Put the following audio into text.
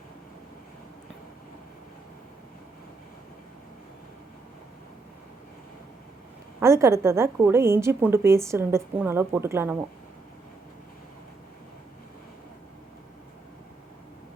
அதுக்கு அடுத்ததாக கூட இஞ்சி பூண்டு பேஸ்ட்டு 2 ஸ்பூன் அளவு போட்டுக்கலாம் நம்ம.